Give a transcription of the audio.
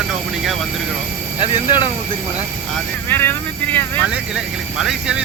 ஓப்பனிங்காக வந்திருக்கிறோம். அது எந்த இடம் உங்களுக்கு தெரியுமாண்ணே? அது வேற எதுவுமே தெரியாது. இல்லை, எங்களுக்கு மலேசியாவே.